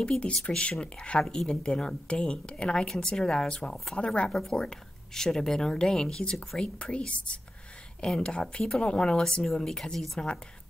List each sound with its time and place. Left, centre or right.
0.0 s speech: centre
1.2 s speech: centre